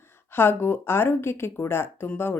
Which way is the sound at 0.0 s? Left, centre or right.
Left.